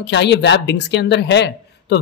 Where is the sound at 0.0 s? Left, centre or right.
Left.